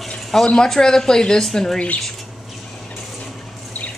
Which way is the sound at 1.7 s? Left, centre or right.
Left.